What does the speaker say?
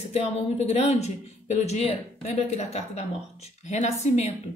Você tem um amor muito grande pelo dinheiro? Lembra aqui da carta da morte. Renascimento.